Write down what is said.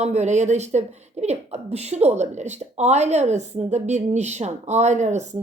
Böyle ya da işte ne bileyim şu da olabilir. İşte aile arasında bir nişan, aile arasında.